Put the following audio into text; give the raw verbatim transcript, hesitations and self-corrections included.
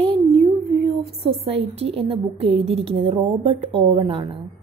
A New View of Society എന്ന book എഴുതിയിരിക്കുന്നത് Robert oven ആണ്.